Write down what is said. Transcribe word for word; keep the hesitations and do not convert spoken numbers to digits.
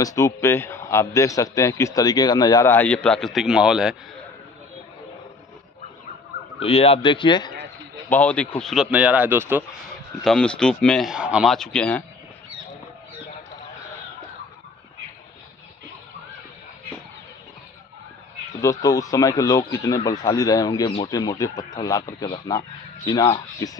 स्तूप पे आप देख सकते हैं किस तरीके का नज़ारा है, ये प्राकृतिक माहौल है। तो ये आप देखिए, बहुत ही खूबसूरत नज़ारा है दोस्तों। धम्म स्तूप में हम आ चुके हैं। तो दोस्तों उस समय के लोग कितने बलशाली रहे होंगे, मोटे मोटे पत्थर ला करके रखना बिना किसी।